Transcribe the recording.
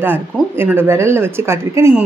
தான் இருக்கும். என்னோடய விரலில் வச்சு காட்டியிருக்கேன். நீங்கள்.